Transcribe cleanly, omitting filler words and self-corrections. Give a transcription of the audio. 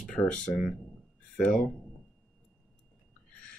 Person Phil.